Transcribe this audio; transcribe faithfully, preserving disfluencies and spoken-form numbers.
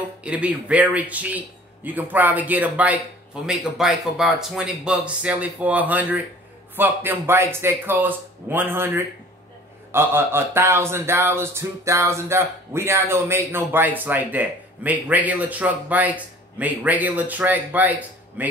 It'll be very cheap. You can probably get a bike for make a bike for about twenty bucks, sell it for a hundred. Fuck them bikes that cost one hundred, a, a, a thousand dollars, two thousand dollars. We not no make no bikes like that. Make regular truck bikes, make regular track bikes. Make